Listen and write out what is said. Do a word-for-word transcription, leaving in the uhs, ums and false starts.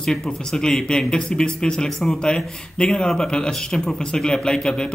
Professor के लिए A P I index के बेस पे सिलेक्शन होता है। लेकिन अगर आप असिस्टेंट प्रोफेसर के लिए अप्लाई कर रहे हैं।